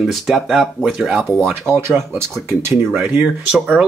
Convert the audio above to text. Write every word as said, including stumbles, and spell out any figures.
This Depth app with your Apple Watch Ultra. Let's click continue right here. So early